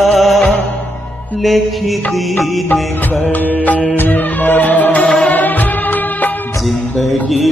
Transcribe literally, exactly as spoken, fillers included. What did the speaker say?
लेखिदिने कर्म। जिन्दगी।